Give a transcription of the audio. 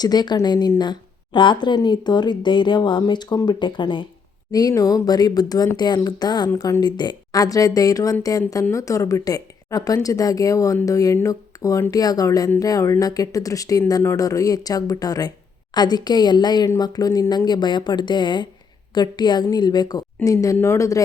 ಮೆಚ್ಚಿದೆ ಕಣೆ ನಿನ್ನ. ರಾತ್ರೆ ನೀ ತೋರಿದ ಧೈರ್ಯವ ಮೆಚ್ಕೊಂಬಿಟ್ಟೆ ಕಣೆ. ನೀನು ಬರೀ ಬುದ್ಧಿವಂತೆ ಅಂತ ಅನ್ಕೊಂಡಿದ್ದೆ, ಆದ್ರೆ ಧೈರ್ಯವಂತೆ ಅಂತನೂ ತೋರ್ಬಿಟ್ಟೆ. ಪ್ರಪಂಚದಾಗೆ ಒಂದು ಹೆಣ್ಣು ಒಂಟಿಯಾಗವಳೆ ಅಂದ್ರೆ ಅವಳನ್ನ ಕೆಟ್ಟ ದೃಷ್ಟಿಯಿಂದ ನೋಡೋರು ಹೆಚ್ಚಾಗ್ಬಿಟ್ಟವ್ರೆ. ಅದಕ್ಕೆ ಎಲ್ಲ ಹೆಣ್ಮಕ್ಳು ನಿನ್ನಂಗೆ ಭಯಪಡದೆ ಗಟ್ಟಿಯಾಗಿ ನಿಲ್ಬೇಕು. ನಿನ್ನ ನೋಡಿದ್ರೆ.